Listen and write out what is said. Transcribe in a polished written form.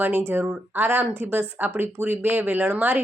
જરૂર, આરામથી બસ આપણી પૂરી બે વેલણ મારી.